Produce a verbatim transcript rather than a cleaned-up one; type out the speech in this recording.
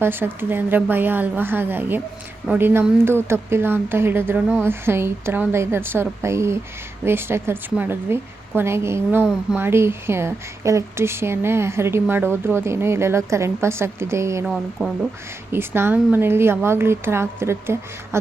Pass ಆಗ್ತಿದೆ ಅಂದರೆ ಭಯ ಅಲ್ವಾ? ಹಾಗಾಗಿ ನೋಡಿ, ನಮ್ಮದು ತಪ್ಪಿಲ್ಲ ಅಂತ ಹೇಳಿದ್ರು ಈ ಥರ ಒಂದು ಐದಾರು ಸಾವಿರ ರೂಪಾಯಿ ವೇಸ್ಟಾಗಿ ಖರ್ಚು ಮಾಡಿದ್ವಿ. ಕೊನೆಗೆ ಹೆಂಗೋ ಮಾಡಿ ಎಲೆಕ್ಟ್ರಿಷಿಯನ್ನೇ ರೆಡಿ ಮಾಡೋದ್ರು. ಅದೇನೋ ಇಲ್ಲೆಲ್ಲ ಕರೆಂಟ್ ಪಾಸ್ ಆಗ್ತಿದೆ ಏನೋ ಅಂದ್ಕೊಂಡು. ಈ ಸ್ನಾನದ ಮನೆಯಲ್ಲಿ ಯಾವಾಗಲೂ ಈ ಥರ ಆಗ್ತಿರುತ್ತೆ.